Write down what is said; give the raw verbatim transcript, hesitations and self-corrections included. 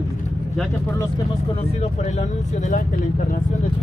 Ya que por los que hemos conocido por el anuncio del ángel la encarnación de tu